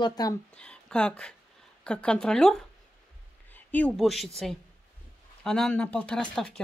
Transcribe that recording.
Там как контролер и уборщицей. Она на полтора ставки.